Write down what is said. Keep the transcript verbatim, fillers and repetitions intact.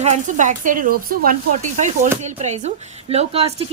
Hands, back side ropes. One forty five wholesale price, లో cost.